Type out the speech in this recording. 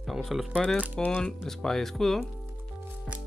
Vamos a los pares con espada y escudo.